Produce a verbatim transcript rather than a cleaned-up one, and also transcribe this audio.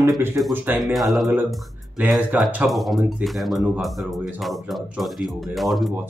हमने पिछले कुछ टाइम में अलग अलग प्लेयर्स का अच्छा परफॉर्मेंस देखा है, मनु भाकर हो गए, सौरभ चौधरी हो गए और भी बहुत।